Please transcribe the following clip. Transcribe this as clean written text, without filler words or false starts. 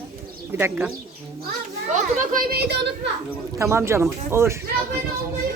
Bir dakika. Koltuğuma koymayı da unutma. Tamam canım. Olur. Ve abone olmayı.